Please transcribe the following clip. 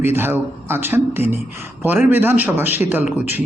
বিধায়ক আছেন তিনি। পরের বিধানসভা শীতলকুচি।